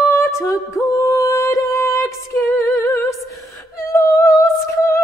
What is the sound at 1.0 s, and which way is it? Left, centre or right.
Music, left.